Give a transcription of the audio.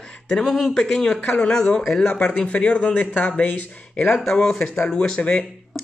Tenemos un pequeño escalonado en la parte inferior donde está, veis, el altavoz, está el USB.